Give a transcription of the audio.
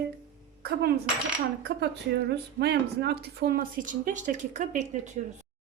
Kabımızın kapağını kapatıyoruz. Mayamızın aktif olması için 5 dakika bekletiyoruz.